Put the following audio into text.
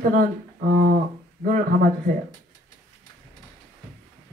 저는 눈을 감아주세요.